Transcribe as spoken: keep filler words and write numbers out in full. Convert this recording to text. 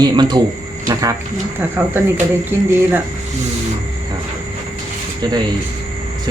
มันถูกนะครับ ถ้าเขาตอนนี้ก็ได้กินดีละ อืมครับ จะได้